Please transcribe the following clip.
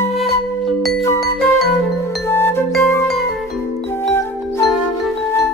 (no speech)